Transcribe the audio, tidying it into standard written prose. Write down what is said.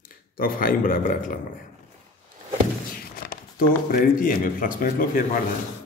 તો ફાઈ બરાબર આટલા મળે. તો પ્રેરિત ઈએમએફ ફ્લક્સમાં એટલો ફેરફાર થાય.